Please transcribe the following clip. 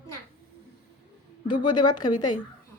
না। দুব্বো দিয়ে ভাত খাবি তাই?